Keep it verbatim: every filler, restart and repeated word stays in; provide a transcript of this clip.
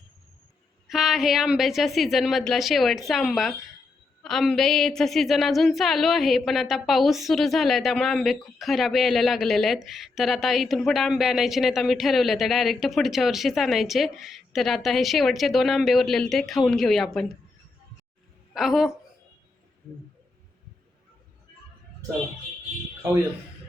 हा आहे आंब्याच्या सीझनमधला शेवटचा आंबा. आंब्याचा सीझन अजून चालू आहे, पण आता पाऊस सुरू झाला आहे, त्यामुळे आंबे खूप खराब यायला लागलेले आहेत. तर आता इथून पुढे आंबे आणायचे नाहीत आम्ही ठरवलं, तर डायरेक्ट पुढच्या वर्षीच आणायचे. तर आता हे शेवटचे दोन आंबे उरलेले ते खाऊन घेऊया आपण. अहो. चला खाऊयात.